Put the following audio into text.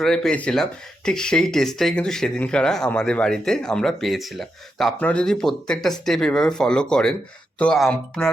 পেয়েছিলাম, ঠিক সেই টেস্টটাই কিন্তু সেদিনকার আমাদের বাড়িতে আমরা পেয়েছিলাম। তো আপনারা যদি প্রত্যেকটা স্টেপ এভাবে ফলো করেন, তো আপনারা।